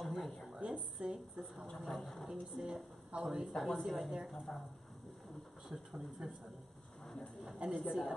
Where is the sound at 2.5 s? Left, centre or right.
Centre.